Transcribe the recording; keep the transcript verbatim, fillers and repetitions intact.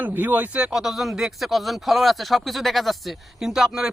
View হয়েছে, কতজন দেখছে, কতজন ফলোয়ার আছে, সবকিছু দেখা যাচ্ছে। কিন্তু আপনার ওই